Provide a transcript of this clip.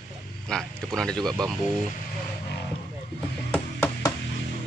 Nah, itu pun ada juga bambu.